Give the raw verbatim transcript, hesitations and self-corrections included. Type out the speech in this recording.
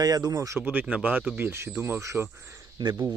Я думав, що будуть набагато більші. Думав, що не був.